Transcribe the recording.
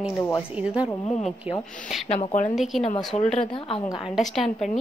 The voice இதுதான் ரொம்ப முக்கியம். நம்ம குழந்தைக்கு நம்ம சொல்கிறத அவங்க அண்டர்ஸ்டாண்ட் பண்ணி.